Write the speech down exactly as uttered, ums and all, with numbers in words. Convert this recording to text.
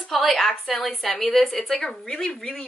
Polly accidentally sent me this. It's like a really, really,